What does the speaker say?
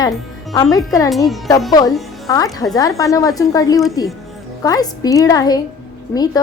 आंबेडकरांनी तब्बल 8000 पानं वाचून काढली होती. काय स्पीड आहे! मी तर.